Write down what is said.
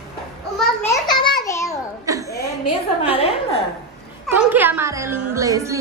Uma mesa amarela. É, mesa amarela? Como que é amarelo em inglês,